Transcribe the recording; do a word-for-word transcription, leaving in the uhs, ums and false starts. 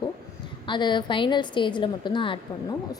அதை ஃபைனல் ஸ்டேஜில் மட்டும்தான் ஆட் பண்ணணும்.